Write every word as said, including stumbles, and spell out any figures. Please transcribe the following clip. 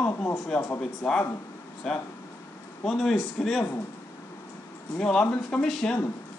Como eu fui alfabetizado, certo? Quando eu escrevo, o meu lábio ele fica mexendo.